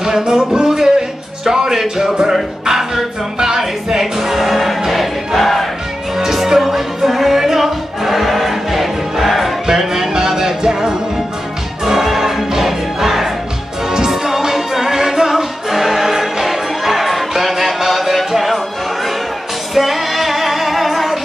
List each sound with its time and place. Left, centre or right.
0.0 s music: centre
0.5 s a sound: centre
1.4 s music: centre
2.6 s speech: centre
3.3 s music: centre
4.9 s choir: centre
6.1 s music: centre
9.7 s music: centre
11.8 s music: centre
19.7 s female singing: centre